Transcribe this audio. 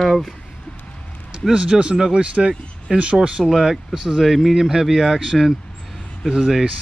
This is just an Ugly Stik Inshore Select. This is a medium heavy action. This is a